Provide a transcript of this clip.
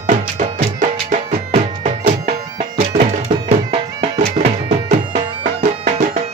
(no speech)